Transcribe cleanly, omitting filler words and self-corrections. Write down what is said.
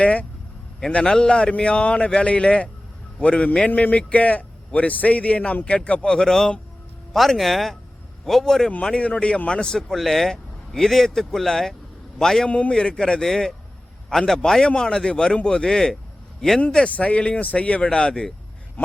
இந்த நல்ல அருமையான வேளையிலே ஒரு மேன்மை மிக்க ஒரு செய்தியை நாம் கேட்க போகிறோம். பாருங்க, ஒவ்வொரு மனிதனுடைய மனசுக்குள்ளே இதயத்துக்குள்ள பயமும் இருக்கிறது. அந்த பயமானது வரும்போது எந்த செயலையும் செய்ய விடாது.